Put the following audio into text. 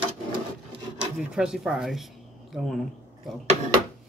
These crusty fries. Don't want them. So.